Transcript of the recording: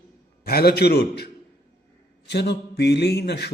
ফেলো চুরুট। যেন পেলেই না।